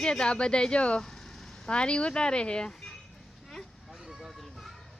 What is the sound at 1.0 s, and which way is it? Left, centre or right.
Speech, centre.